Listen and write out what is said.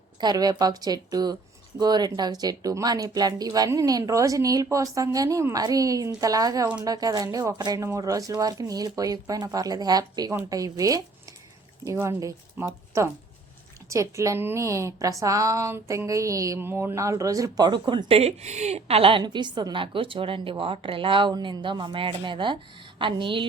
కరివేపాకు చెట్టు, గోరింటాకు చెట్టు, మనీ ప్లాంట్ ఇవన్నీ నేను రోజు నీళ్ళు పోస్తాం కానీ మరీ ఇంతలాగా ఉండవు కదండి. ఒక 2-3 రోజుల వరకు నీళ్ళు పోయకపోయినా పర్లేదు, హ్యాపీగా ఉంటాయి ఇవి. ఇదిగోండి మొత్తం చెట్లన్నీ ప్రశాంతంగా ఈ 3-4 రోజులు పడుకుంటే అలా అనిపిస్తుంది నాకు. చూడండి వాటర్ ఎలా ఉండిందో మా మేడ మీద ఆ నీళ్ళు.